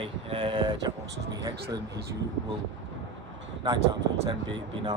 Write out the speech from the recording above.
Jack Watson's been excellent. He's will 9 times out of 10 been our